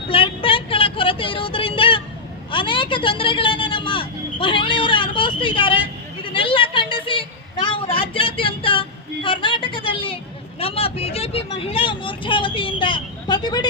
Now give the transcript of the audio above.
Blood ಬ್ಯಾಂಕ್ಗಳ ಕೊರತೆ ಇರುವುದರಿಂದ ಅನೇಕ ತೊಂದರೆಗಳನ್ನು ನಮ್ಮ ಮಹಿಳೆಯರು ಅನುಭವಿಸ್ತಿದ್ದಾರೆ. ಇದನ್ನೆಲ್ಲ ಖಂಡಿಸಿ ನಾವು ರಾಜ್ಯಾದ್ಯಂತ ಕರ್ನಾಟಕದಲ್ಲಿ ನಮ್ಮ ಬಿಜೆಪಿ ಮಹಿಳಾ ಮೋರ್ಚಾ ವತಿಯಿಂದ ಪ್ರತಿಭಟನೆ.